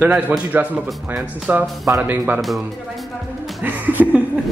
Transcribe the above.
They're nice once you dress them up with plants and stuff. Bada bing, bada boom.